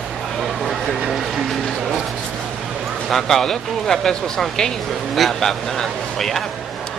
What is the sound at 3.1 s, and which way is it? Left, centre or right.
Speech, centre.